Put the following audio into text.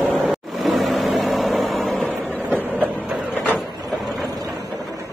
(no speech)